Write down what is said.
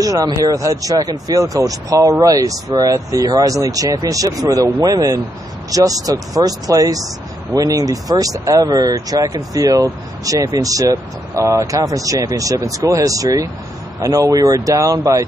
I'm here with head track and field coach Paul Rice. We're at the Horizon League Championships where the women just took first place, winning the first ever track and field championship, conference championship in school history. I know we were down by